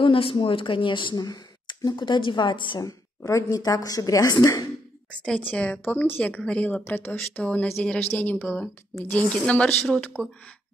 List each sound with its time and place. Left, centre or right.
0.0 s speech: left
1.2 s speech: left
3.3 s speech: left
5.4 s a woman's voice: centre
6.9 s a woman's voice: left
7.8 s a woman's voice: centre
10.1 s a woman's voice: left